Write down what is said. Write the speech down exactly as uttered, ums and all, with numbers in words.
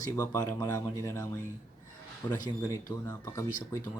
Sa iba para malaman nila na may orasyon ganito. Napakabisa po itong.